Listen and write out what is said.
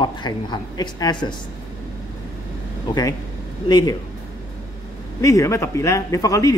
平行 x axis。OK，呢條有咩特別咧？你發覺呢條。